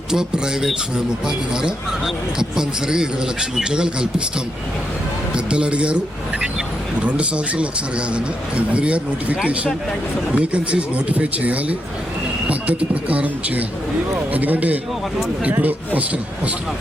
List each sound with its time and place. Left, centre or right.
0.1 s speech: centre
2.0 s speech: centre
5.5 s a man's voice: right
7.0 s a man's voice: right